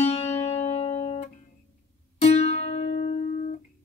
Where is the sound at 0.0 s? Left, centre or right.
Left.